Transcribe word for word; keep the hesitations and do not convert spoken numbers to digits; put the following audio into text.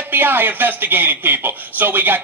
F B I investigating people. So we got